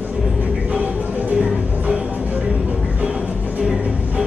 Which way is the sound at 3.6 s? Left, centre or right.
Centre.